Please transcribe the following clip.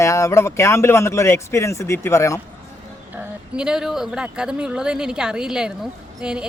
ഇവിടെ ക്യാമ്പിൽ വന്നിട്ടുള്ള ഒരു എക്സ്പീരിയൻസ് ദീപ്തി പറയണം. ഇങ്ങനെ ഒരു ഇവിടെ അക്കാദമി ഉള്ളത് തന്നെ എനിക്ക് അറിയില്ലായിരുന്നു.